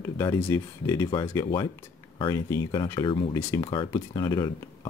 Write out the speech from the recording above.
That is if the device get wiped or anything, you can actually remove the SIM card, put it on another